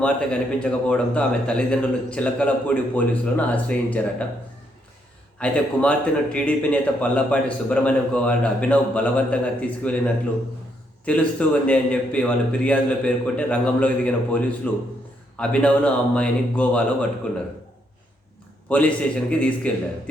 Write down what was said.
కుమార్తె కనిపించకపోవడంతో ఆమె తల్లిదండ్రులు చిలకలపూడి పోలీసులను ఆశ్రయించారట. అయితే కుమార్తెను టీడీపీ నేత పల్లపాటి సుబ్రహ్మణ్యం కుమారుడు అభినవ్ బలవంతంగా తీసుకువెళ్ళినట్లు తెలుస్తూ ఉంది అని చెప్పి వాళ్ళు ఫిర్యాదులో పేర్కొంటే రంగంలోకి దిగిన పోలీసులు అభినవ్ను ఆ అమ్మాయిని గోవాలో పట్టుకున్నారు. పోలీస్ స్టేషన్కి తీసుకెళ్లారు.